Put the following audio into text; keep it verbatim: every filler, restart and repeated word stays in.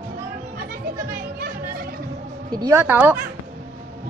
Video tahu.